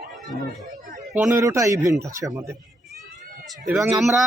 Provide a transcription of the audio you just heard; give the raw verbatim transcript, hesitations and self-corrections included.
পনেরোটা ইভেন্ট আছে আমাদের এবং আমরা।